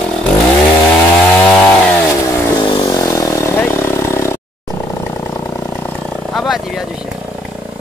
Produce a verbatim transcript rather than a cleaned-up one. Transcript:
Hey. Aba dibi ajushe.